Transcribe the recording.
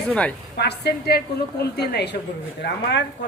কিছু নাই, পার্সেন্টের কোনো কমতি নাই সব গরুর ভিতরে। আমার।